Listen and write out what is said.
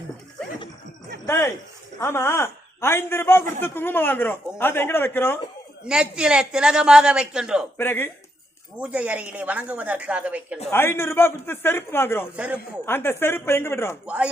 டேய், ஆமா, 5 ரூபாய் கொடுத்து குங்குமம் வாங்குறோம், அதை எங்கட வைக்கிறோம்? நெத்தியில திலகமாக வைக்கின்றோம். பிறகு பூஜை அறையிலே வணங்குவதற்காக வைக்கின்றோம். 500 ரூபாய் கொடுத்து செருப்பு வாங்குறோம். செருப்பு. அந்த செருப்பை எங்க விடுறோம்? வாய்.